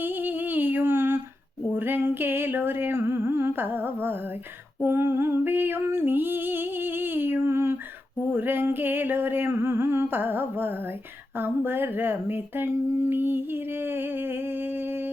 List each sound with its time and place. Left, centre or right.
0.0 s humming: right
4.8 s female singing: right
8.3 s humming: right